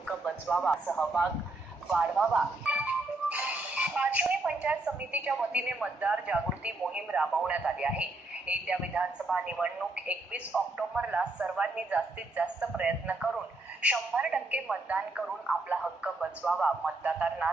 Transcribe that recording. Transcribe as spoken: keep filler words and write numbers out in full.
बजवावा, सहभाग वाढवावा. पारशिवनी पंचायत समितीच्या वतीने मतदार जागृती मोहीम राबवण्यात आली आहे. येत्या विधानसभा निवडणूक एकवीस ऑक्टोबरला सर्वांनी जास्तीत जास्त प्रयत्न करून शंभर टक्के मतदान करून आपला हक्क बजवावा. मतदातांना.